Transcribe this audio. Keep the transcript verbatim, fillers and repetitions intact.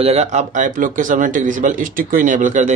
हो जाएगा। अब ऐप लॉक के सामने टिक इस टिक को इनेबल कर देंगे।